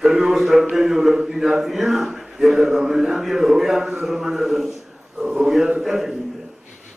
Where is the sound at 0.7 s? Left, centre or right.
Centre.